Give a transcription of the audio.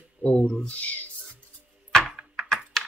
Ouros.